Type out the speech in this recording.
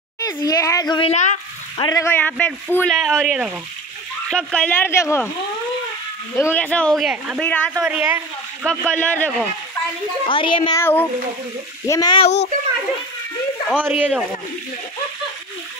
ये है गविला और देखो यहाँ पे एक पुल है और ये देखो इसका कलर देखो, देखो कैसा हो गया। अभी रात हो रही है, इसका कलर देखो। और ये मैं हूँ, ये मैं हूँ और ये देखो।